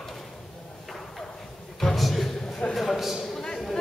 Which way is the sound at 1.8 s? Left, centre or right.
Centre.